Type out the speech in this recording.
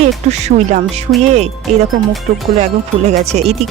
একটু শুইলাম, শুয়ে এই দেখো মুখ টুকগুলো একদম ফুলে গেছে। ইতি।